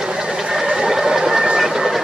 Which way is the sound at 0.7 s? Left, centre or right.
Centre.